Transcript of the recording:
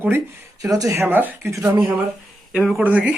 করি, সেটা হচ্ছে হ্যামার। কিছুটা আমি হ্যামার এভাবে করে থাকি।